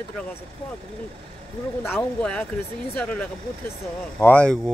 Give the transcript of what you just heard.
들어가서 코하고 그러고 나온 거야. 그래서 인사를 내가 못했어. 아이고.